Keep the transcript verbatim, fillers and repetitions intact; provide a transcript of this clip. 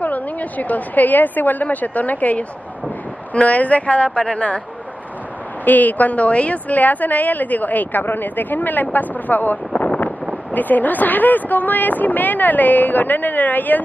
Con los niños, chicos. Ella es igual de machetona que ellos. No es dejada para nada. Y cuando ellos le hacen a ella, les digo: "Hey, cabrones, déjenmela en paz, por favor". Dice: "No sabes cómo es Jimena". Le digo: "No, no, no, ella es